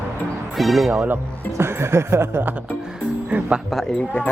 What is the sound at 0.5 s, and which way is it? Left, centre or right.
Speech, centre.